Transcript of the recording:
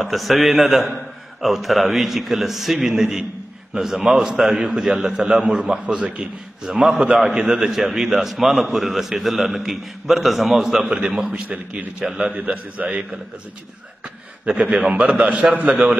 ماته سوې نه ده او تراویح چې کله سوي نه دي، نو زما او ستا هغې خو دې الله تعالی موږ محفوظه کړي. زما خو دا عقیده ده چې هغوی د اسمانه پورې رسېدل نه کوي، برته زما او ستا پر دې مخ ویشتل کېږي چې الله دې داسې ضایع کړه لکه زه چې دې ضایع کړم، ځکه پیغمبر دا شرط لګولی.